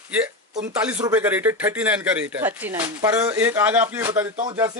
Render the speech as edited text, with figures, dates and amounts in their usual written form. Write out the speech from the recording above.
ये 39 रुपए का रेट है, 39 का रेट है। 39। पर एक आगे आपको ये बता देता हूँ, जैसे।